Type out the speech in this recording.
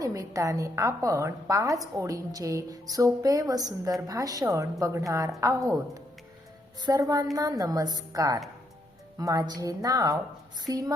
निमित्ताने आपण 5 ओळींचे सोपे व सुंदर भाषण बघणार आहोत. सर्वांना नमस्कार. माझे नाव सीमा.